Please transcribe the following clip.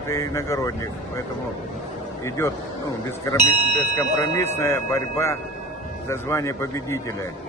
И иногородних. Поэтому идет, ну, бескомпромиссная борьба за звание победителя.